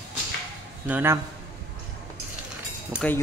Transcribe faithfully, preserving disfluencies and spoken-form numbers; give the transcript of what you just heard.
N năm. Một cây.